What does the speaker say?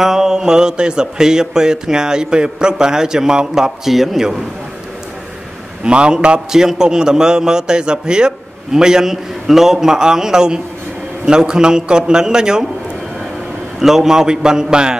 មើលទេសភាពពេលថ្ងៃពេលព្រឹកប្រហែលជាម៉ោង10ជាងញោមម៉ោង10ជាងពងតែមើលទេសភាពមានលោកមួយអង្គនៅក្នុងកុដិហ្នឹងណាញោមលោកមកពីបិណ្ឌបាត។